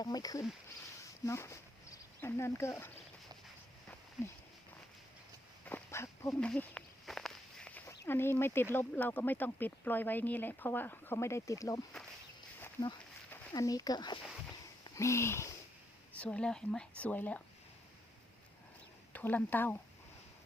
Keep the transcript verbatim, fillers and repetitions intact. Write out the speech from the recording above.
ยังไม่ขึ้น เนาะ อันนั้นก็ นี่ ผักพวกนี้ อันนี้ไม่ติดลมเราก็ไม่ต้องปิดปล่อยไว้อย่างนี้แหละ เพราะว่าเขาไม่ได้ติดลม เนาะอันนี้ก็ นี่ สวยแล้วเห็นไหมสวยแล้ว ถั่วลันเต้า